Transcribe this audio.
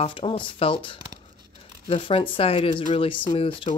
Almost felt. The front side is really smooth to